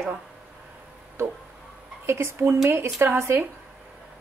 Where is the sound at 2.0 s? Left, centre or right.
Right.